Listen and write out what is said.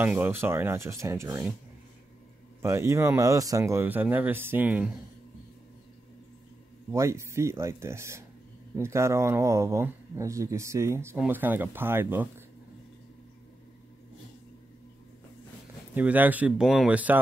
Sunglow, sorry, not just Tangerine. But even on my other Sunglows, I've never seen white feet like this. He's got on all of them, as you can see. It's almost kind of like a pied look. He was actually born with